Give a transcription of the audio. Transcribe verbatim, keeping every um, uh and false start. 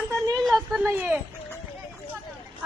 నీళ్ళు వస్తున్నాయి.